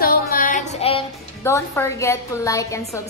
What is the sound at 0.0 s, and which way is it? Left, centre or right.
Music, left.